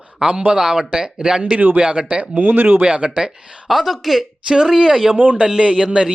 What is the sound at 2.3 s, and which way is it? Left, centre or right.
Speech, right.